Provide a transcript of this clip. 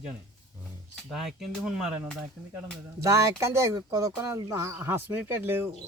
জানে দা একখান দিয়ে ফোন মারে না, দা একখান দিয়ে কাটান। দা একখান দিয়ে কতক্ষণ 5 মিনিট কাটলে।